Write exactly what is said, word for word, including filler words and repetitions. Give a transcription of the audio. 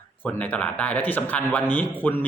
คนในตลาดได้และที่สำคัญวันนี้คุณ